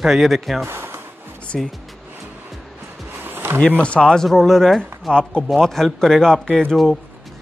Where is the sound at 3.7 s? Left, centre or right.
Left.